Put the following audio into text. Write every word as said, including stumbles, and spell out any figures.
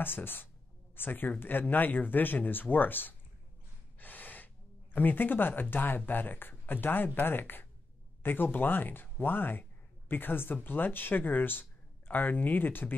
It's like your at night your vision is worse. I mean, think about a diabetic. A diabetic, they go blind. Why? Because the blood sugars are needed to be